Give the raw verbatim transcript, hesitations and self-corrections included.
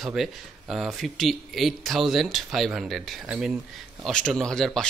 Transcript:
হবে fifty eight thousand five hundred, I mean অষ্টান্ন হাজার পাঁচশো।